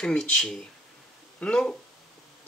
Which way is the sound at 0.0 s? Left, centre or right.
Centre.